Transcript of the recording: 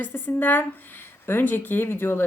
Sitesinden önceki videoları.